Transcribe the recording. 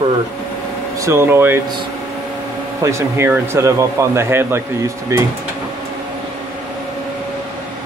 For solenoids, place them here instead of up on the head like they used to be.